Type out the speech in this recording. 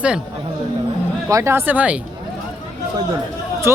কয়টা আছে ভাই?